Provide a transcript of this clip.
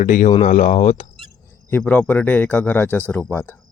घेऊन आलो आहोत. ही प्रॉपर्टी एका घराच्या स्वरूपात.